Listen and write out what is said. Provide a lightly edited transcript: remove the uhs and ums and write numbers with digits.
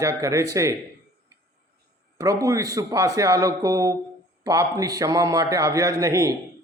કરે છે. પ્રભુ ઈસુ પાસે આ લોકો પાપની ક્ષમા માટે આવ્યા જ નહીં.